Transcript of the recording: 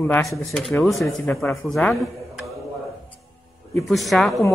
Embaixo do CPU, se ele estiver parafusado, e puxar o